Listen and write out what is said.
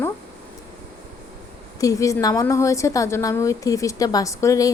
Three piece নামানো হয়েছে, তার জন্য আমি ওই থ্রি পিসটা বাস করে।